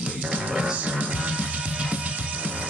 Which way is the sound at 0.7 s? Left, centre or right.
Right.